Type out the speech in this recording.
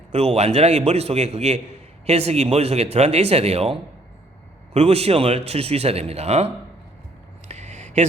그리고 완전하게 머릿속에 그게 해석이 머릿속에 들어앉아 있어야 돼요. 그리고 시험을 칠 수 있어야 됩니다.